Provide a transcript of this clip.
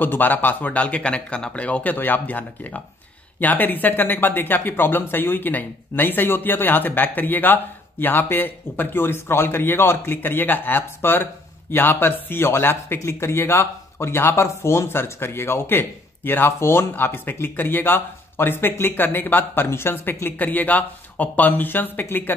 दोबारा पासवर्ड डाल के कनेक्ट करना पड़ेगा। ओके, तो ये आप ध्यान रखिएगा। यहाँ पे रीसेट करने के बाद देखिए आपकी प्रॉब्लम सही हुई कि नहीं। नहीं सही होती है तो यहाँ से बैक करिएगा, यहाँ पे ऊपर की ओर स्क्रॉल करिएगा और क्लिक करिएगा ऐप्स पर, यहाँ पर see all apps पे क्लिक करिएगा और यहाँ पर फोन सर्च करिएगा। ओके, ये रहा फोन, आप इस पे क्लिक करिएगा और इस पे क्लिक करने के बाद परमिशंस पे क्लिक करिएगा और परमिशंस पे क्लिक।